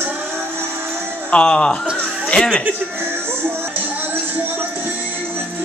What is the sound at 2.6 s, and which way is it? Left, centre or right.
Speech, right.